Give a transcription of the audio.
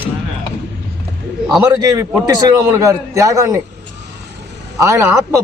అమరజీవి పొట్టి శ్రీరాములు గారి త్యాగాన్ని, ఆయన ఆత్మ.